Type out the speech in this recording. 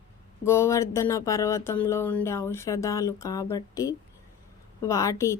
గోవర్ధన పర్వతంలో ఉండే ఔషధాలు కాబట్టి వాటి.